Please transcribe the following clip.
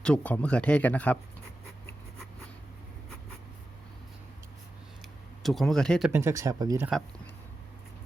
จุกของมะเขือเทศกันนะครับ จุกของมะเขือเทศจะเป็นแฉกๆแบบนี้นะครับ